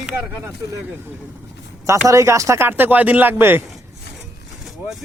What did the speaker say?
কারখানা চলে গেছে। চাচার এই গাছটা কাটতে কয়দিন লাগবে?